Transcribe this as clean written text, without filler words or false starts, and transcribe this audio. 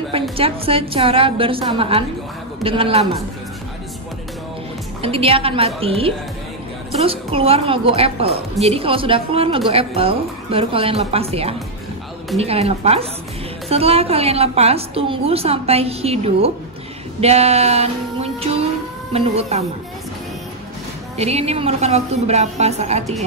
Pencet secara bersamaan dengan lama. Nanti dia akan mati, terus keluar logo Apple. Jadi kalau sudah keluar logo Apple, baru kalian lepas ya. Ini kalian lepas. Setelah kalian lepas, tunggu sampai hidup dan muncul menu utama. Jadi ini memerlukan waktu beberapa saat ya.